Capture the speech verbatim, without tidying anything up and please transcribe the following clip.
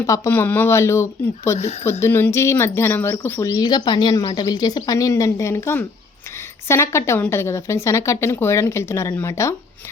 పాపం అమ్మ వాళ్ళు పొద్దు పొద్దున్నుంచి మధ్యాహ్నం వరకు ఫుల్గా పని అనమాట. వీళ్ళు చేసే పని ఏంటంటే కనుక శనక్కట్ట ఉంటుంది కదా ఫ్రెండ్స్, శనక్కట్టని కోయడానికి వెళ్తున్నారనమాట.